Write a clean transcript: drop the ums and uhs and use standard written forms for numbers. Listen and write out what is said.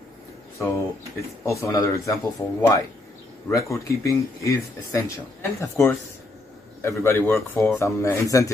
So it's also another example for why record keeping is essential. And of course, everybody work for some incentive.